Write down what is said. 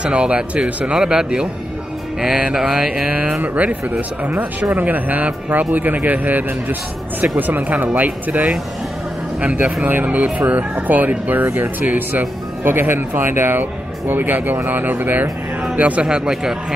And all that too, so not a bad deal. And I am ready for this. I'm not sure what I'm gonna have. Probably gonna go ahead and just stick with something kind of light today. I'm definitely in the mood for a quality burger too, so we'll go ahead and find out what we got going on over there. They also had like a